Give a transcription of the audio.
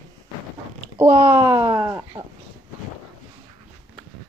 Wow.